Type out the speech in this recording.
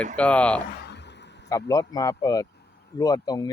ก็ ขับรถมาเปิดลวดตรง